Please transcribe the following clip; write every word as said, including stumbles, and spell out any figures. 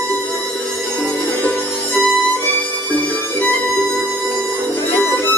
(no speech)